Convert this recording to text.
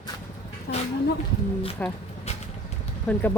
ตายแล้วเนาะ ค่ะ เพิ่นก็